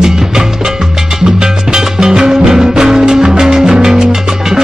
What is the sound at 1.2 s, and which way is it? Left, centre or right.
Music, right.